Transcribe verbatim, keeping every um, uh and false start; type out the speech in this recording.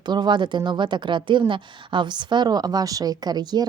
Впровадити нове та креативне в сферу вашої кар'єри.